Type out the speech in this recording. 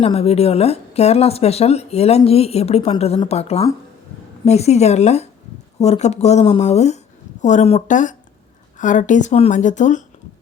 நம்ம வீடியோவில் கேரளா ஸ்பெஷல் இளஞ்சி எப்படி பண்ணுறதுன்னு பார்க்கலாம். மிக்சி ஜாரில் 1 கப் கோதுமை மாவு, ஒரு முட்டை, அரை டீஸ்பூன் மஞ்சத்தூள்,